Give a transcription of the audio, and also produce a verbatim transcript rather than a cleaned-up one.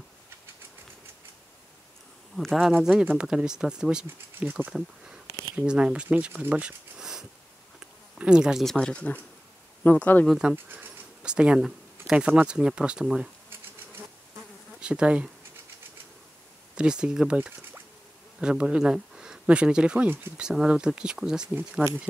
Вот, а на Дзене там пока двести двадцать восемь или сколько там. Уже не знаю, может меньше, может больше. Не каждый день смотрю туда. Но выкладывать буду там постоянно. Такая информация у меня просто море. Считай, триста гигабайтов. Даже более, да. Ну, еще на телефоне что-то писал. Надо вот эту птичку заснять. Ладно, все.